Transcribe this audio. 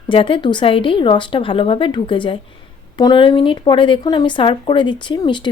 যাতে দু সাইডেই রসটা ভালোভাবে ঢুকে যায়। 15 মিনিট পরে দেখুন আমি সার্ভ করে দিচ্ছি। মিষ্টি।